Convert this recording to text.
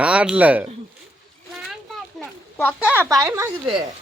ஆடல. பொக்க பயமாகுது.